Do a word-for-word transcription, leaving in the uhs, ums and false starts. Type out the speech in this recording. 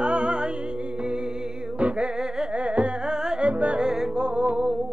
Ay, que tengo.